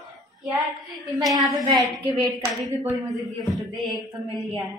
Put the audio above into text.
यार मैं यहाँ पे बैठ के वेट कर रही थी कोई मुझे गिफ्ट दे, एक तो मिल गया है।